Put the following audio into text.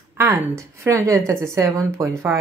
And 337.5